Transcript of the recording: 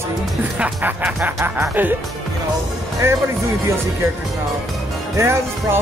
You know, everybody's doing DLC characters now. It has its problems.